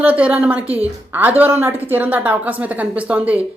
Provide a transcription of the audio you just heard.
తీరాన్ని మనకి ఆదివారం నాటికి తీరం దాటే అవకాశం అయితే కనిపిస్తోంది.